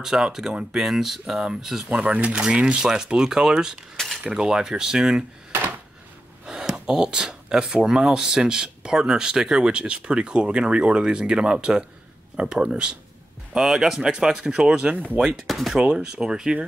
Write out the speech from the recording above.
Out to go in bins. This is one of our new green slash blue colors. Gonna go live here soon. Alt F4 mouse Cinch partner sticker, which is pretty cool. We're gonna reorder these and get them out to our partners. I got some Xbox controllers in, white controllers over here.